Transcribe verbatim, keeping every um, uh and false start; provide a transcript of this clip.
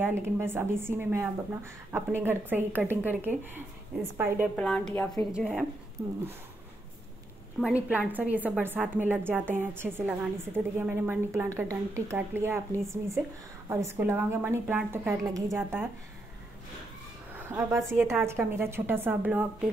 लेकिन बस अब इसी में मैं अब अपना अपने घर से ही कटिंग करके स्पाइडर प्लांट या फिर जो है मनी प्लांट सब ये सब बरसात में लग जाते हैं अच्छे से लगाने से। तो देखिए मैंने मनी प्लांट का डंटी काट लिया है अपनी इसमें से और इसको लगाऊंगा। मनी प्लांट तो खैर लग ही जाता है। और बस ये था आज का मेरा छोटा सा ब्लॉग।